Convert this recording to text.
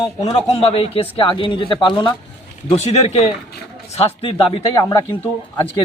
কোনো রকমভাবে এই কেসকে আগিয়ে নিয়ে যেতে পারলো না। দোষীদেরকে শাস্তির দাবিতেই আমরা কিন্তু আজকে।